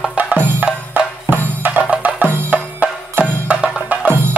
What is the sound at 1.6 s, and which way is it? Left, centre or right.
Music, right.